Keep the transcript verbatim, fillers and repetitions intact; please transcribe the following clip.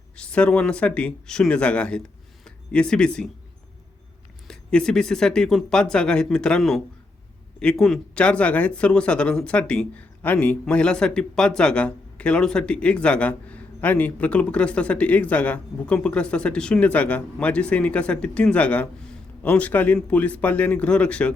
सर्वांसाठी शून्य जागा आहेत. S E B C S E B सीसाठी एकूण पाच जागा आहेत मित्रांनो. एकूण चार जागा आहेत सर्वसाधारणसाठी आणि महिलासाठी पाच जागा, खेळाडूसाठी एक जागा आणि प्रकल्पग्रस्तासाठी एक जागा, भूकंपग्रस्तासाठी शून्य जागा, माजी सैनिकासाठी तीन जागा, अंशकालीन पोलीस पाल्य आणि गृहरक्षक.